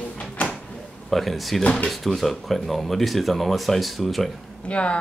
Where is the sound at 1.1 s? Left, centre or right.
Centre.